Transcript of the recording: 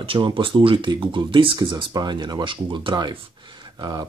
Će vam poslužiti Google Disk za spajanje na vaš Google Drive.